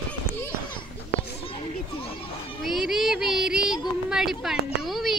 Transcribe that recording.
వీరి వీరి గుమ్మడి పండు.